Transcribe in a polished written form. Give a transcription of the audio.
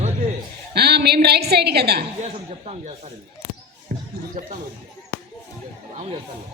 మేము right side కదా. చెప్తాం, చేస్తారు. చెప్తాను. చేస్తాను.